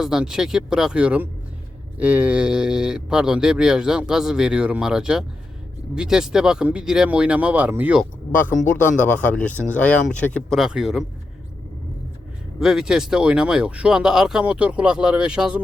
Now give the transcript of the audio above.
Gazdan çekip bırakıyorum. Pardon, debriyajdan gazı veriyorum araca. Viteste bakın bir direm oynama var mı? Yok. Bakın buradan da bakabilirsiniz. Ayağımı çekip bırakıyorum. Ve viteste oynama yok. Şu anda arka motor kulakları ve şanzıman